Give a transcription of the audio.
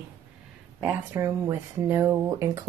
Bathroom with no enclosure.